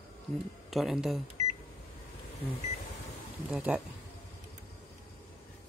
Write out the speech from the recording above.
Chọn Enter. Chúng ta chạy.